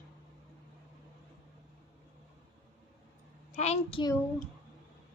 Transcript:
Thank you.